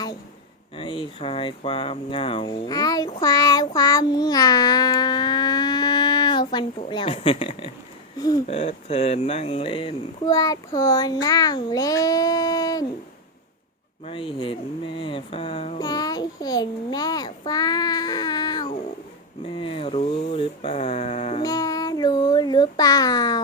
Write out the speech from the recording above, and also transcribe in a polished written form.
ให้คลายความเหงา ให้ควายความเหงาฟันผุแล้ว เพลิดเพลินนั่งเล่น เพื่อเพลินนั่งเล่น ไม่เห็นแม่เฝ้า แม่เห็นแม่เฝ้า แม่รู้หรือเปล่า แม่รู้หรือเปล่า